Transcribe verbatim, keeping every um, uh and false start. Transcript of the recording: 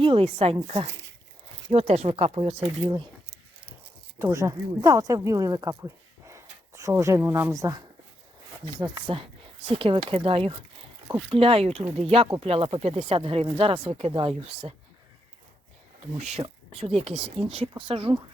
Білий Санька. Його теж викапую, оцей білий. Тоже. Білий? Да, оцей білий викапуй. Що ожину нам за, за це. Скільки викидаю. Купляють люди. Я купляла по п'ятдесят гривень, зараз викидаю все. Тому що сюди якийсь інший посажу.